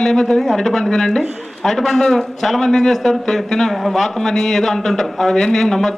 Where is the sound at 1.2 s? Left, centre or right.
Right.